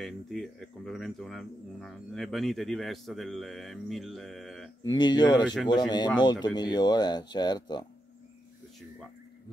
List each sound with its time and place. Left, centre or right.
0.0 s speech: centre
4.8 s speech: centre